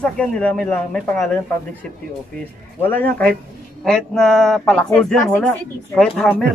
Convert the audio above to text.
Sasakyan nila may pangalan ng Public Safety Office. Wala yan kahit na palakol dyan, wala. Kahit hammer.